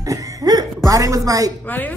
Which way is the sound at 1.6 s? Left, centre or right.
Left.